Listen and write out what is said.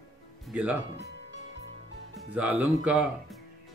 गिला हम। जालिम का।